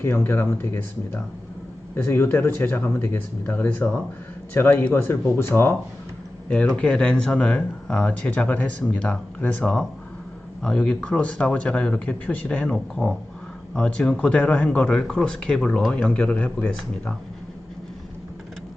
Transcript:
연결하면 되겠습니다. 그래서 이대로 제작하면 되겠습니다. 그래서 제가 이것을 보고서 이렇게 랜선을 제작을 했습니다. 그래서 여기 크로스라고 제가 이렇게 표시를 해 놓고 지금 그대로 한 거를 크로스 케이블로 연결을 해 보겠습니다.